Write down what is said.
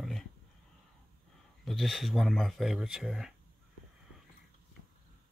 But this is one of my favorites here.